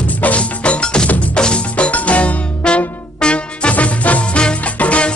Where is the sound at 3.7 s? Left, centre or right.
Left.